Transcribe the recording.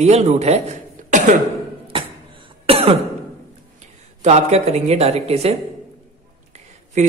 Real root है तो आप क्या करेंगे, डायरेक्ट इसे फिर।